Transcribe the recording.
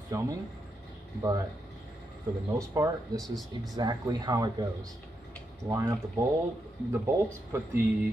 Filming, but for the most part, this is exactly how it goes. Line up the bolts, put the